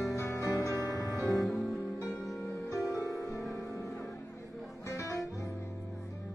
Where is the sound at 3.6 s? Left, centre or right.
Left.